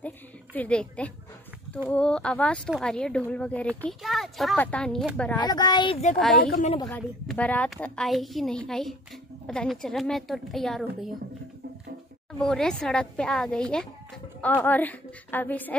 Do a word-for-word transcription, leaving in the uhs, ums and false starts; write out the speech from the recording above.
फिर देखते हैं। तो आवाज़ तो आ रही है ढोल वगैरह की, पर पता नहीं है बारात गाइस देखो आई को मैंने भगा दी, बारात आई कि नहीं आई पता नहीं चल रहा। मैं तो तैयार हो गई हूँ। बोल रहे सड़क पे आ गई है और अभी।